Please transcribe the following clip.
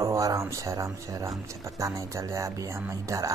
आराम से आराम से आराम से, पता नहीं चल जाए अभी हम इधर।